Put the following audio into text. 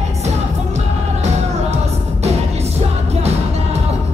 It's not for murderers. Get your shotgun out.